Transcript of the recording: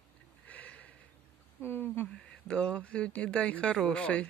Ой, да, сьогодні день хороший.